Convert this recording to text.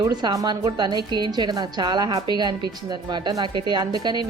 దేవుడు సామాన్ కూడా తనే క్లీన్ చేయడం నాకు చాలా హ్యాపీగా అనిపించింది అనమాట నాకైతే. అందుకని.